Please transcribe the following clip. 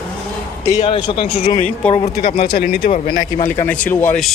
এই 2.5 শতাংশ জমি পরবর্তীতে আপনারা চাইলে নিতে পারবেন, একই মালিকানায় ছিল, ওয়ারিশ।